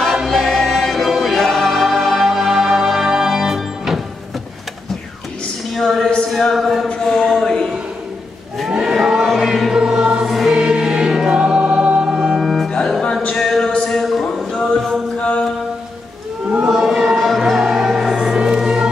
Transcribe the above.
Alleluia. Il Signore sia con voi. E con il tuo spirito. Dal Vangelo secondo Luca.